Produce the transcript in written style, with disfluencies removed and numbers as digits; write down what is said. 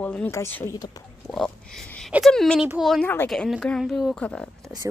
Let me guys show you the pool. It's a mini pool, not like an in the ground pool. Because the